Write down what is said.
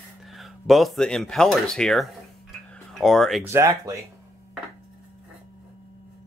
Both the impellers here are exactly